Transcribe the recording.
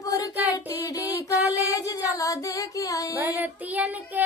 पुर के TD college चला देख आई। बरतियन के।